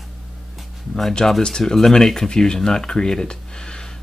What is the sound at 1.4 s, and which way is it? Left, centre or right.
Speech, centre.